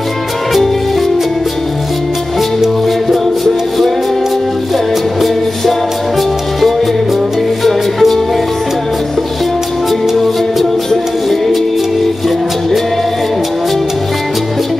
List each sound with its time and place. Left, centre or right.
7.6 s music: centre